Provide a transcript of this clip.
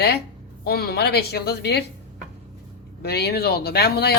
10 numara 5 yıldız bir böreğimiz oldu. Ben buna